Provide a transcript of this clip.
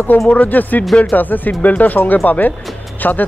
কোমরের যে seat belt আছে, সিট বেল্টটা সঙ্গে পাবে, সাথে।